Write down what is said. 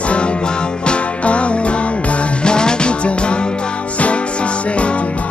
Sadie, oh, what have you done? Sexy Sadie.